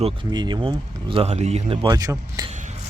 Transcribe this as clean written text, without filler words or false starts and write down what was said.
Мінімум, взагалі їх не бачу.